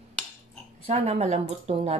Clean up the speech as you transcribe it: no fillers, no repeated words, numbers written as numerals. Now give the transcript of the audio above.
Sana malambot tong.